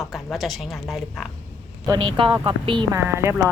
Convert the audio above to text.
อบกันว่าจะใช้งานได้หรือเปล่า ตัวนี้ก็ Copy มาเรียบร้อย